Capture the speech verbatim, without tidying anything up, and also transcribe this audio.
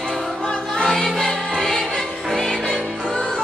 Baby, baby, baby, ooh.